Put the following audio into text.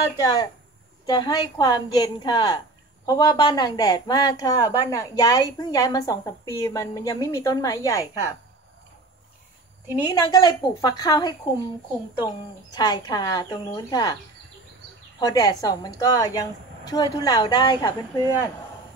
จะให้ความเย็นค่ะ เพราะว่าบ้านนางแดดมากค่ะ บ้านนางเพิ่งย้ายมา2-3 ปีมันยังไม่มีต้นไม้ใหญ่ค่ะ ทีนี้นางก็เลยปลูกฟักข้าวให้คุมตรงชายคาตรงนู้นค่ะ พอแดดส่องมันก็ยังช่วยทุเลาได้ค่ะเพื่อนๆ